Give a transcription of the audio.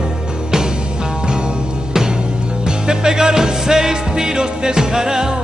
Te pegaron 6 tiros descarados.